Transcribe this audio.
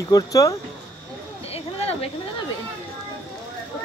কি করছো? এখানে দাঁড়াবে, এখানে দাঁড়াবে।